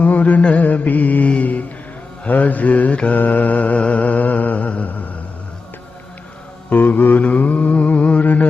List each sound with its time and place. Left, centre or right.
0.0 s mantra: left
6.7 s mantra: left